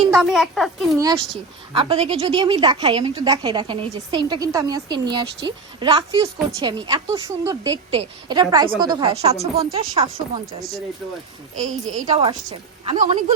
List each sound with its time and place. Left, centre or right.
0.1 s speech: centre
0.9 s a woman's voice: centre
11.5 s a woman's voice: right
12.0 s a woman's voice: centre